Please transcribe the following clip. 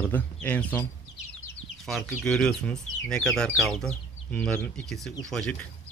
En son farkı görüyorsunuz. Ne kadar kaldı? Bunların ikisi ufacık.